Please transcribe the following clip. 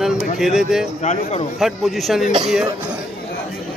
में खेले थे। चालू करो। थर्ड पोजीशन इनकी है।